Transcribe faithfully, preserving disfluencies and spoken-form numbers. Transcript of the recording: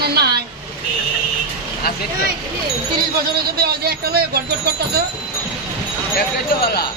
নাই। আছে তো। তিরিশ বছর হয়েছে বিয়ে হয়েছে, একটা লয়ে গট গট করতেছে। একটাই তো ভালা।